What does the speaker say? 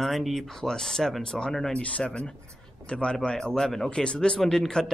90 plus 7, so 197 divided by 11. Okay, so this one didn't cut